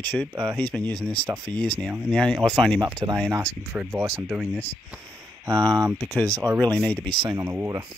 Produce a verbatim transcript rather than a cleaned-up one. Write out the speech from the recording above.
YouTube. Uh, he's been using this stuff for years now, and the only, I phoned him up today and asked him for advice on doing this, um, because I really need to be seen on the water.